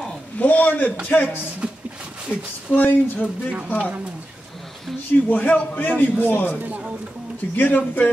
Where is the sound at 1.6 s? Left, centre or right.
Right.